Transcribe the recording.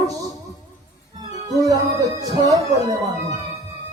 তুই আমাকে ছল করলে মারবি।